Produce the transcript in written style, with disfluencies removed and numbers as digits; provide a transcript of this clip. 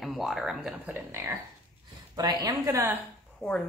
And water I'm gonna put in there. But I am gonna pour